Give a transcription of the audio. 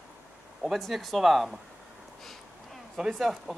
Obecně k sovám. Sovy se od